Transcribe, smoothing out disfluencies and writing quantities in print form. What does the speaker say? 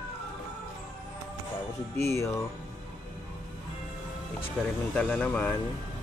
Tapos si Dio, experimental na naman.